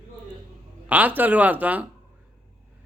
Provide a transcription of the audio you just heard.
ఆ తర్వాత.